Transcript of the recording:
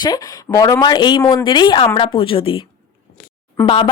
বড়মার এই মন্দিরেই আমরা পুজো দিই। বাবা।